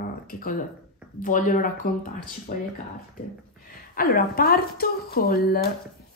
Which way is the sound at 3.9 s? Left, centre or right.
Left.